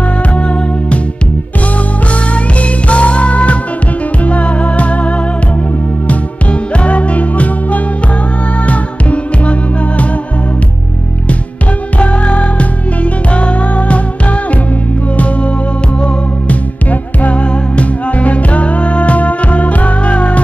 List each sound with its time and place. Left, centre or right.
0.3 s music: left
2.3 s music: left
12.0 s music: left
15.1 s music: left